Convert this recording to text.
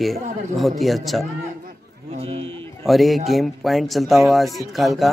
बहुत ही अच्छा। और ये गेम पॉइंट चलता हुआ सिद्धखाल का।